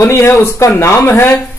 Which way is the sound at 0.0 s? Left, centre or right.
Left.